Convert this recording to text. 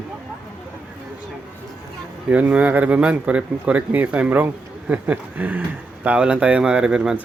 Yun mga kariverman, correct me if I'm wrong. Tao lang tayo mga kariverman.